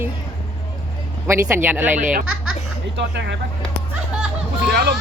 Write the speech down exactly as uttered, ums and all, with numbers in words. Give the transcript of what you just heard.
วันนี้สัญญาณอะไรแรง ไอ้ตัวแต่งไหนไป กูเสียอารมณ์.